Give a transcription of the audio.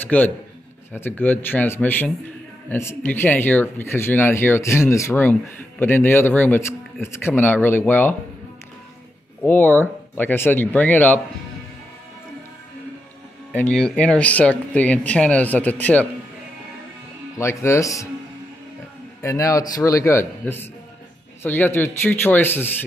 Good. That's a good transmission. You can't hear it because you're not here in this room, but in the other room it's coming out really well. Or, like I said, you bring it up and you intersect the antennas at the tip like this, and now it's really good. So you got your two choices.